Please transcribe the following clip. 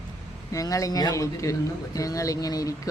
ഞങ്ങളിങ്ങനെ ഇരിക്കും.